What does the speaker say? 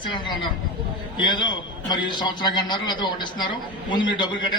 Cylinder అన్నారు. ఏదో మరి ఈ సంవత్సరంగా అన్నారు, లేకపోతే ఒకటి ఇస్తున్నారు, ముందు మీరు డబ్బులు కట్టే.